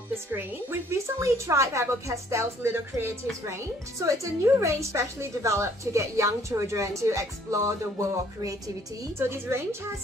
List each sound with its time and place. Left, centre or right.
0.3 s a woman's voice: right
1.2 s a woman's voice: right
9.2 s a woman's voice: right